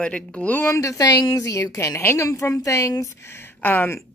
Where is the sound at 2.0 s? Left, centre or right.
Left.